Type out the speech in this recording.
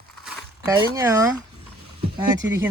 കഴിഞ്ഞോ? ആ ചിരിക്കുന്നു.